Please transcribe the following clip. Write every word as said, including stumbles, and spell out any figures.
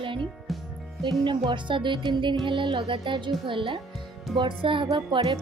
କାହିଁକିନା ବର୍ଷା ଦୁଇ ତିନି ଦିନ ହେଲା ଲଗାତାର ଯେଉଁ ହେଲା, ବର୍ଷା ହେବା ପରେ।